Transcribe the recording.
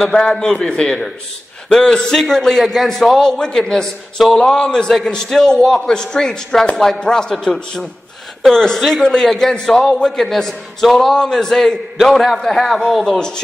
The bad movie theaters. They're secretly against all wickedness so long as they can still walk the streets dressed like prostitutes. They're secretly against all wickedness so long as they don't have to have all those